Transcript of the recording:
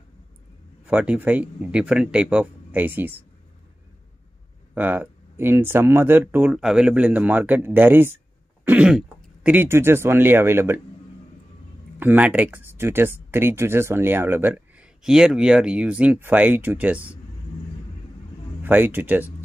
45 different type of ICs. In some other tool available in the market, there is 3 switches only available. Matrix switches, 3 switches only available. Here we are using 5 switches. 5 switches.